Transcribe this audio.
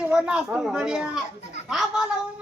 वना असतो गड्या. आम्हाला.